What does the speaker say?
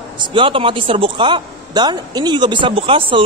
Spion otomatis terbuka dan ini juga bisa buka.